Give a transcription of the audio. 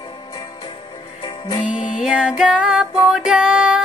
Niagapoda.